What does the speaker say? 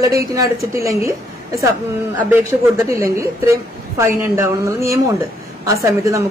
ഡേറ്റിന് അടച്ചിട്ടില്ലെങ്കിൽ, അപേക്ഷ കൊടുത്തിട്ടില്ലെങ്കിൽ ഇത്രയും ഫൈൻ ഉണ്ടാവണം എന്നുള്ള നിയമമുണ്ട്. ആ സമയത്ത് നമുക്ക്.